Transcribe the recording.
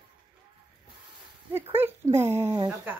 The Christmas. I've got